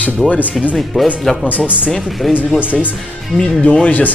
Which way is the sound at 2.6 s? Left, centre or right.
Right.